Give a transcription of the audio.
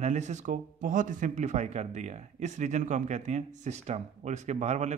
Analysis को बहुत ही simplify कर दिया है। इस रीजन को हम कहते हैं सिस्टम और इसके बाहर वाले।